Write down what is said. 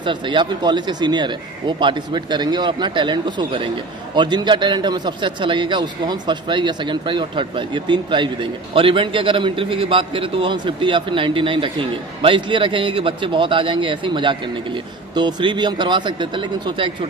है या फिर कॉलेज के सीनियर है, वो पार्टिसिपेट करेंगे और अपना टैलेंट को शो करेंगे। और जिनका टैलेंट हमें सबसे अच्छा लगेगा उसको हम फर्स्ट प्राइज या सेकंड प्राइज और थर्ड प्राइज, ये 3 प्राइज भी देंगे। और इवेंट की अगर हम एंट्री फी की बात करें तो वो हम 50 या फिर 99 रखेंगे। भाई इसलिए रखेंगे कि बच्चे बहुत आ जाएंगे ऐसे ही मजाक करने के लिए, तो फ्री भी हम करवा सकते थे, लेकिन सोचा एक छोटा।